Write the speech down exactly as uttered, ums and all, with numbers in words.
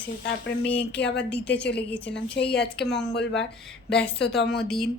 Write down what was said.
তারপরে মেয়েকে আবার দিতে চলে গিয়েছিলাম। সেই আজকে মঙ্গলবার, ব্যস্ততম দিন।